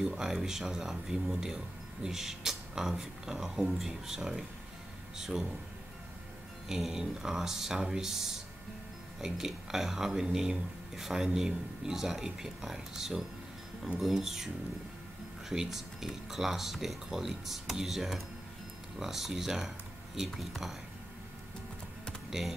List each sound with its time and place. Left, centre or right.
0.0 s speech: centre
6.7 s speech: centre
9.2 s speech: centre
15.5 s speech: centre